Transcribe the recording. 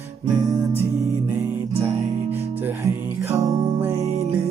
เนื้อที่ในใจ จะให้เขาไม่เหลื